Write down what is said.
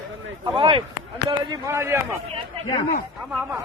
ભાઈ, અંદર હજી માણા છે આમાં. આમાં.